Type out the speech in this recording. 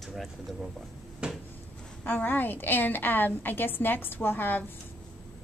Interact with the robot. All right, and I guess next we'll have